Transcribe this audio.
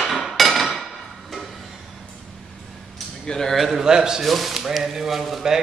We got our other lap seal, brand new out of the bag.